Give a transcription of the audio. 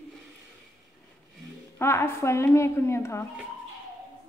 عفوا، لم يكن يظهر.